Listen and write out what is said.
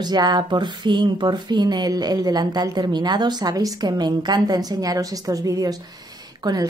Ya por fin el delantal terminado. Sabéis que me encanta enseñaros estos vídeos con el